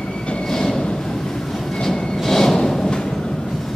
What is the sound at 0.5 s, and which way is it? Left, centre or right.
Train, centre.